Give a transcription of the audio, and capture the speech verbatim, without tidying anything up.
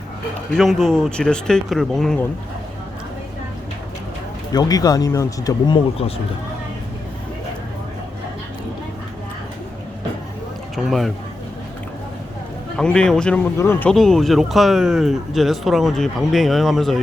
이 정도 질의 스테이크를 먹는 건 여기가 아니면 진짜 못 먹을 것 같습니다. 정말 방비엥에 오시는 분들은, 저도 이제 local 이제 레스토랑을 이제 방비엥 여행하면서.